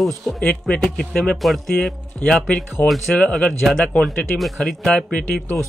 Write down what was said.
उसको एक पेटी कितने में पड़ती है, या फिर होलसेलर अगर ज़्यादा क्वांटिटी में खरीदता है पेटी तो।